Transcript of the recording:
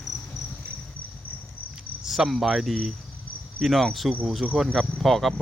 สำบายดี พี่น้องสู่ผู้สู่คนครับ พ้อกับ